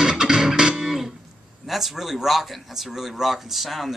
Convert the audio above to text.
And that's really rocking. That's a really rocking sound.